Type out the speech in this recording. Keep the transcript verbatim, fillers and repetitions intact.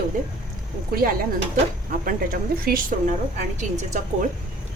येऊ दे. उकळी आल्यानंतर आपण त्याच्यामध्ये फिश सोडणार आहोत आणि चिंचेचा कोळ.